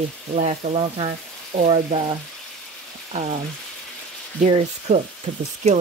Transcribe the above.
Last a long time, or the Dearest Cook, because the skillet.